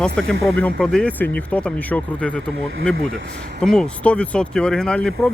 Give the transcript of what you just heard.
З таким пробігом продається, і ніхто там нічого крутити тому не буде. Тому 100% оригінальний пробіг.